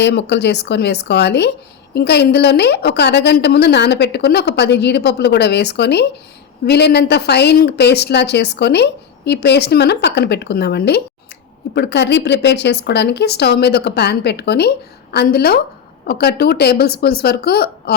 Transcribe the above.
ముక్కలు చేసుకొని వేసుకోవాలి. ఇంకా ఇందులోనే ఒక అరగంట ముందు నానబెట్టుకున్న ఒక 10 జీడిపప్పులు కూడా వేసుకొని వీలైనంత ఫైన్ పేస్ట్లా చేసుకొని ఈ పేస్ట్ని మనం పక్కన పెట్టుకుందామండి. ఇప్పుడు కర్రీ ప్రిపేర్ చేసుకోవడానికి స్టవ్ మీద ఒక ప్యాన్ పెట్టుకొని అందులో ఒక 2 టేబుల్ స్పూన్స్ వరకు.